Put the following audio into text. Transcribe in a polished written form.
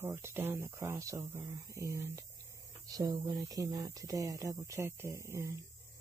Torqued down the crossover, and so when I came out today, I double checked it, and